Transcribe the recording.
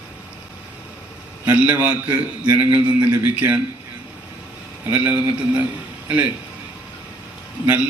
നല്ല വാക്ക് ജനങ്ങളിൽ നിന്ന് ലഭിക്കാൻ, അതല്ലാതെ മറ്റെന്താ, അല്ലേ? നല്ല.